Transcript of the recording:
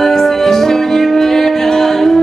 Еще не время.